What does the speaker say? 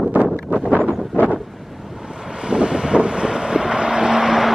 (no speech)